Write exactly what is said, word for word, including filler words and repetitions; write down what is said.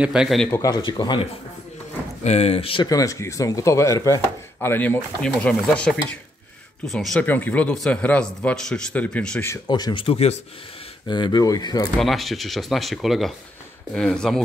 Nie pękaj, nie pokażę Ci, kochanie. E, szczepioneczki są gotowe R P, ale nie, mo nie możemy zaszczepić. Tu są szczepionki w lodówce. Raz, dwa, trzy, cztery, pięć, sześć, osiem sztuk jest. E, było ich chyba dwanaście czy szesnaście. Kolega e, zamówił.